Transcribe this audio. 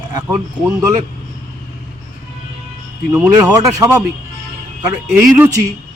এখন কোন দলের, তৃণমূলের হওয়াটা স্বাভাবিক, কারণ এই রুচি।